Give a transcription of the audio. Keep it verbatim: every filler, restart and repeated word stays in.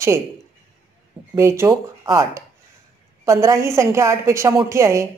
छेद बेचोक आठ. पंधरा ही संख्या आठपेक्षा मोठी आहे.